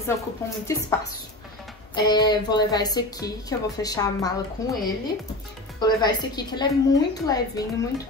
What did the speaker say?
Ocupam muito espaço. Vou levar esse aqui, que eu vou fechar a mala com ele. Vou levar esse aqui, que ele é muito levinho, muito